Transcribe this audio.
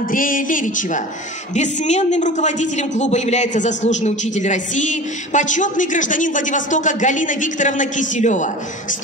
Андрея Левичева. Бессменным руководителем клуба является заслуженный учитель России, почетный гражданин Владивостока Галина Викторовна Киселева.